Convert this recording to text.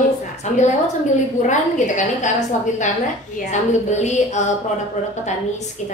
Sambil lewat, sambil liburan gitu kan ya ke arah Selapintana, sambil beli produk-produk petani sekitar.